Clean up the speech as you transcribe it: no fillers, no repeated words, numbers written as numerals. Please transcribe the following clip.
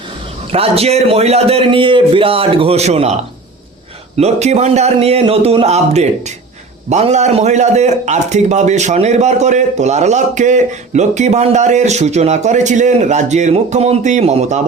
রাজ্যের মহিলাদের নিয়ে বিরাট ঘোষণা, লক্ষ্মী ভাণ্ডার নিয়ে নতুন আপডেট। বাংলার মহিলাদের আর্থিকভাবে স্বনির্ভর করে তোলার লক্ষ্যে লক্ষ্মী ভাণ্ডারের সূচনা করেছিলেন রাজ্যের মুখ্যমন্ত্রী মমতা।